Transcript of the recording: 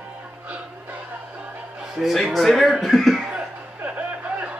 Save Aaron!